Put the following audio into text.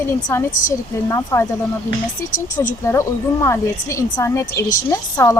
İnternet içeriklerinden faydalanabilmesi için çocuklara uygun maliyetli internet erişimi sağlanmalıdır.